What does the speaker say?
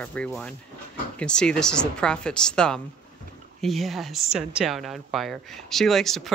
Everyone. You can see this is the Prophet's Thumb. Yes, Scentown on fire. She likes to put